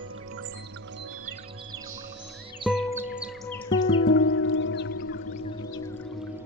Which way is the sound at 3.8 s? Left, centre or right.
Left.